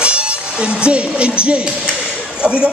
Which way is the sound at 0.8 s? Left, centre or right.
Right.